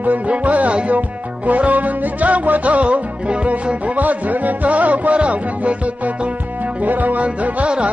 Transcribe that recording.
ብንወያየው ጎራው ብንጫወተው ጎራው ስንቱ ባዘነ ጎራው እየጸጸተው ጎራው አንተ ተራ።